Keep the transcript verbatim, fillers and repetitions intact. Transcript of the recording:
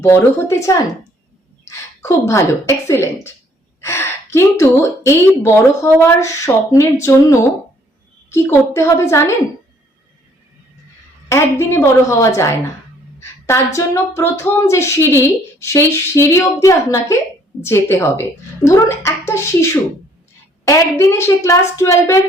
বড় হতে চান? খুব ভালো, এক্সিলেন্ট। কিন্তু এই বড় হওয়ার স্বপ্নের জন্য কি করতে হবে জানেন? একদিনে বড় হওয়া যায় না। তার জন্য প্রথম যে সিঁড়ি, সেই সিঁড়ি অবধি আপনাকে যেতে হবে। ধরুন একটা শিশু একদিনে সে ক্লাস টুয়েলভের।